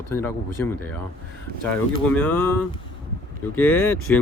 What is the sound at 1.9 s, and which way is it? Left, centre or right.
Speech, centre.